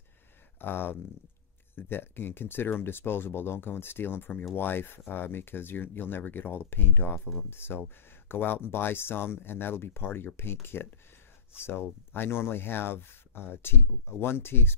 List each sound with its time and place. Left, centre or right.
0.6 s speech: left